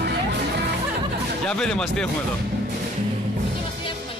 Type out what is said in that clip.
Για πείτε μας τι έχουμε εδώ. Πείτε μας τι έχουμε.